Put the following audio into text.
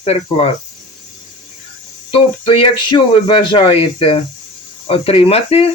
Майстер-клас. Тобто, якщо ви бажаєте отримати